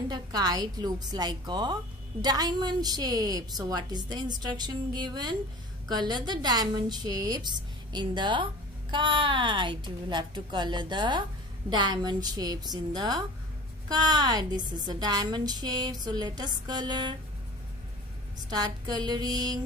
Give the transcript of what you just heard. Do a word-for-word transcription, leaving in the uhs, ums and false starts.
A kite looks like a diamond shape. So what is the instruction given? Color the diamond shapes in the kite. You will have to color the diamond shapes in the kite. This is a diamond shape. So let us color. Start coloring.